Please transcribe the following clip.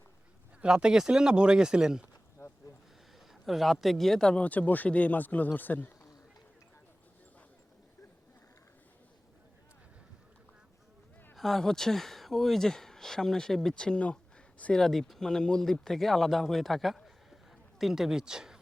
রাতে গেছিলেন না ভোরে গেছিলেন? রাতে গিয়ে তারপর হচ্ছে বড়শি দিয়ে এই মাছগুলো ধরছেন। আর হচ্ছে ওই যে সামনে সেই বিচ্ছিন্ন সিরা দ্বীপ, মানে মূল দ্বীপ থেকে আলাদা হয়ে থাকা তিনটে বিচ।